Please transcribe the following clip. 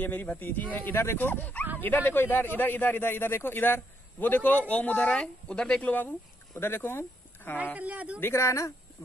ये मेरी भतीजी है, इधर देखो, इधर देखो, इधर इधर इधर इधर इधर देखो, इधर वो देखो, ओम उधर है, उधर देख लो बाबू, उधर देखो ओम, हाँ दिख रहा है ना।